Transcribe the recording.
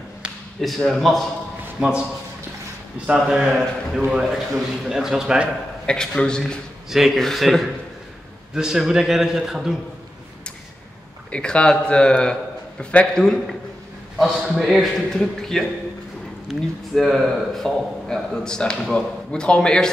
Is Mats. Mats, je staat er heel explosief en enthousiast bij. Explosief. Zeker, zeker. Dus hoe denk jij dat je het gaat doen? Ik ga het perfect doen. Als ik mijn eerste trucje niet val. Ja, dat is eigenlijk wel. Ik moet gewoon mijn eerste